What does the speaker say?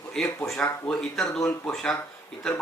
एक पोशाख व इतर दोन पोशाख इतर.